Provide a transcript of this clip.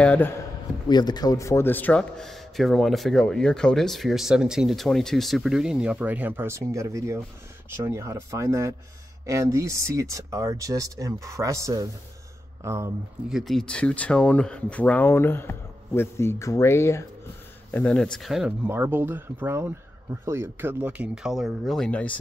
We have the code for this truck. If you ever want to figure out what your code is for your 17 to 22 Super Duty, in the upper right hand part of the screen, got a video showing you how to find that. And these seats are just impressive. You get the two-tone brown with the gray, and then it's kind of marbled brown. Really a good looking color, really nice.